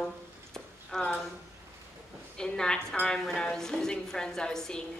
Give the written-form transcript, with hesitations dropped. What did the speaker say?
In that time when I was losing friends, I was seeing